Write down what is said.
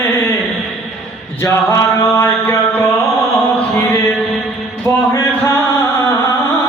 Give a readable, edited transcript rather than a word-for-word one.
যাহাৰ আজ্ঞাক শিৰে বহে।